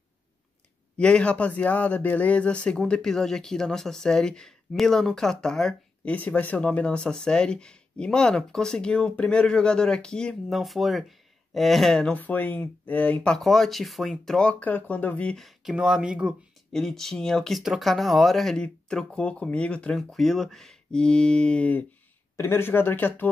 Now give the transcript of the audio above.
E aí, rapaziada, beleza? Segundo episódio aqui da nossa série Milan no Qatar. Esse vai ser o nome da nossa série. E, mano, consegui o primeiro jogador aqui, não foi em pacote, foi em troca. Quando eu vi que meu amigo, ele tinha, eu quis trocar na hora, ele trocou comigo, tranquilo. E primeiro jogador que